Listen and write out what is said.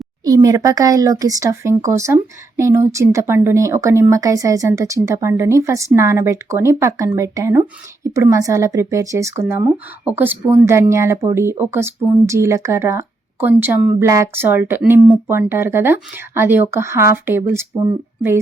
ఈ మిరపకాయల్లోకి స్టఫింగ్ కోసం నేను చింతపండుని, ఒక నిమ్మకాయ సైజ్ అంత చింతపండుని ఫస్ట్ నానబెట్టుకొని పక్కన పెట్టాను. ఇప్పుడు మసాలా ప్రిపేర్ చేసుకుందాము. ఒక స్పూన్ ధనియాల పొడి, ఒక స్పూన్ జీలకర్ర, కొంచెం బ్లాక్ సాల్ట్, నిమ్ముప్పు అంటారు కదా, అది ఒక half table spoon.